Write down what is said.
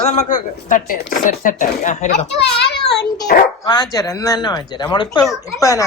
അത് നമുക്ക് തട്ടി സെറ്റാക്കി. ആ, ഇരുന്നോ. വാങ്ങിച്ചുതരാം, ഇന്ന് തന്നെ വാങ്ങിച്ചുതരാം. നമ്മളിപ്പോ ഇപ്പൊ തന്നെ.